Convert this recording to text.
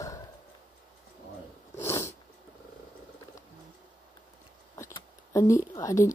I didn't.